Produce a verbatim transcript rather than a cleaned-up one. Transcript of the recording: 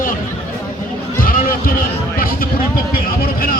ধারালো আক্রমণ বাসুদেবপুরের পক্ষে, আবারও ফেনা।